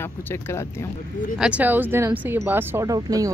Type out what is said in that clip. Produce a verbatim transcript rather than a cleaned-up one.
आपको चेक कराती हूँ। अच्छा, उस दिन हमसे ये बात सॉर्ट आउट नहीं हो।